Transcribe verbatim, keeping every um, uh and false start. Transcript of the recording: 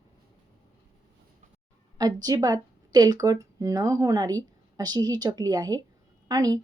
अजिबात तेलकट न होणारी अशी ही चकली आहे आणि.